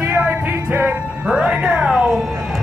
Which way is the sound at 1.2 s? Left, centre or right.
Centre.